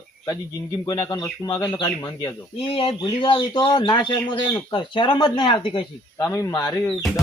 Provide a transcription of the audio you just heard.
કદી જિંદગીમાં કોઈના કાન વસ્તુ માગે ને તો ખાલી મન કહેજો. એ ભૂલી જાવ, એ તો ના શરમ છે, શરમ જ નહીં આવતી કશી. તમે મારી.